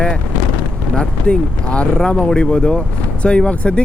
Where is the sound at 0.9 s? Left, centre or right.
Left.